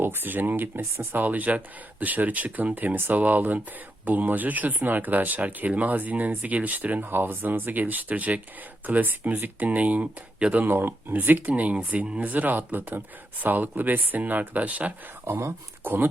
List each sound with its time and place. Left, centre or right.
0.0 s speech: right